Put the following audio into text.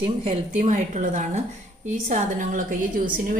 ഹെൽത്തിയുമായിട്ടുള്ളതാണ് ഈ സാധനങ്ങളൊക്കെ. ഈ ജ്യൂസിന്.